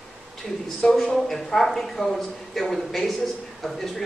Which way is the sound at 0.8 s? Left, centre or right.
Centre.